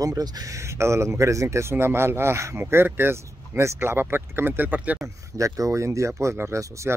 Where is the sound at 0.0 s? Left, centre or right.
Right.